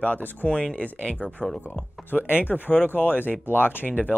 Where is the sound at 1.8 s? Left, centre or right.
Left.